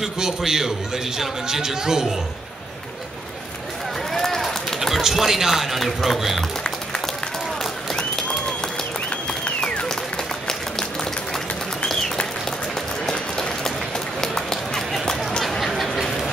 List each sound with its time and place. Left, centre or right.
0.0 s a man's voice: centre
4.1 s run: centre
4.8 s speech: centre
7.9 s applause: centre
13.0 s run: centre
14.2 s clip-clop: centre